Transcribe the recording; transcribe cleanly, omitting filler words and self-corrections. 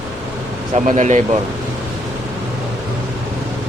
Sama na labor.